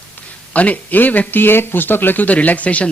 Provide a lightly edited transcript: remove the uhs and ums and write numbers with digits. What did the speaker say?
અને એ વ્યક્તિએ એક પુસ્તક લખ્યું, the relaxation.